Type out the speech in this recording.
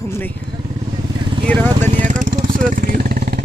घूमने। ये रहा दनिया का खूबसूरत व्यू।